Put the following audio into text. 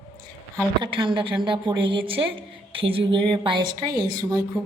হালকা ঠান্ডা ঠান্ডা পড়ে গেছে, খেজুর গুড়ের পায়েসটা এই সময় খুব।